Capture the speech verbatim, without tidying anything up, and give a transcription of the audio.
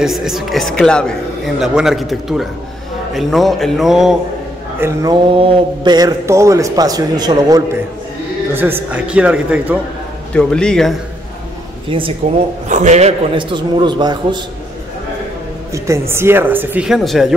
Es, es, es clave en la buena arquitectura. El no, el no, el no ver todo el espacio de un solo golpe. Entonces aquí el arquitecto te obliga, fíjense cómo juega con estos muros bajos y te encierra, ¿se fijan? O sea, yo